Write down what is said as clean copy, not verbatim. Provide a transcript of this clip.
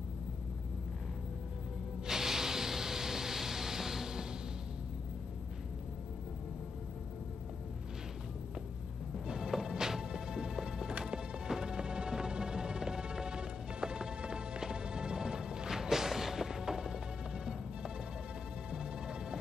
(no speech)